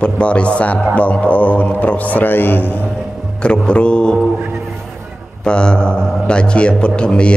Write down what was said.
ពុទ្ធបរិស័ទបងប្អូនប្រុសស្រីគ្រប់រូប បើដែលជាពុទ្ធមា។